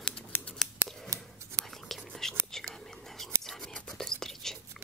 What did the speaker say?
Маленькими ножничками, ножницами я буду стричь.